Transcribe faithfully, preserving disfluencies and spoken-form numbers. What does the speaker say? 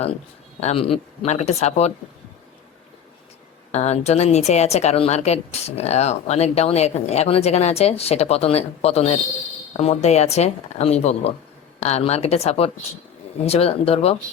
মার্কেটে সাপোর্ট জোনের নিচে আছে, কারণ মার্কেট অনেক ডাউন এখনও যেখানে আছে সেটা পতনে পতনের মধ্যেই আছে আমি বলবো। আর মার্কেটে সাপোর্ট হিসেবে ধরবো।